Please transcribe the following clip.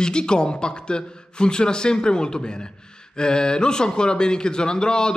Il D-Compact funziona sempre molto bene. Non so ancora bene in che zona andrò,